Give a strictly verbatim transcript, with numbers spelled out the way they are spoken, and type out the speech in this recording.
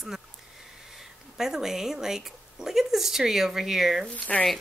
By the way, like, look at this tree over here. All right.